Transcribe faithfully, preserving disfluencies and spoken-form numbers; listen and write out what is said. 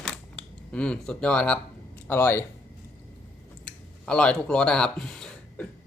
อืม สุดยอดครับ อร่อย อร่อยทุกรสนะครับ